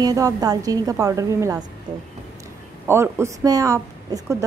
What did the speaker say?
है तो आप दालचीनी का पाउडर भी मिला सकते हो। और उसमें आप इसको